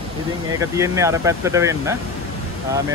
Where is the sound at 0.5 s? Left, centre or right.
Centre.